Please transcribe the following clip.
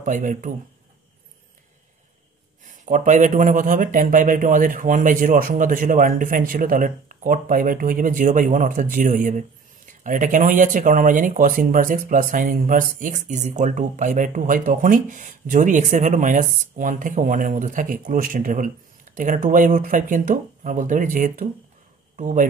Pi by two. Cot pi by two মানে কত হবে? Tan pi by two আমাদের 1 বাই 0 অসংজ্ঞাত ছিল বা আনডিফাইন্ড ছিল, তাহলে কট pi by two হয়ে যাবে 0 বাই 1, অর্থাৎ জিরো হয়ে যাবে। আর এটা কেন হয়ে যাচ্ছে? কারণ আমরা জানি cos inverse x plus sine inverse x is equal to pi by two হয় তখনই যদি এক্সের ভ্যালু -1 থেকে ওয়ানের মধ্যে থাকে, ক্লোজড ইন্টারভেল। তো এখানে 2 বাই রুট 5 কিন্তু আমরা বলতে পারি, যেহেতু টু বাই